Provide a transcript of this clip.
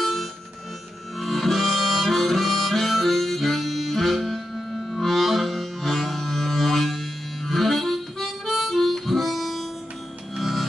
(no speech)